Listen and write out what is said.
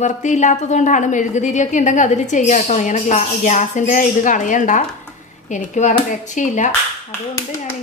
നിവർത്തിയില്ലാത്തതുകൊണ്ടാണ്. മെഴുകുതിരിയൊക്കെ ഉണ്ടെങ്കിൽ അതിൽ ചെയ്യാം കേട്ടോ. ഇങ്ങനെ ഗ്യാസിന്റെ ഇത് കളയണ്ട, എനിക്ക് വേറെ രക്ഷയില്ല. അതുകൊണ്ട് ഞാൻ.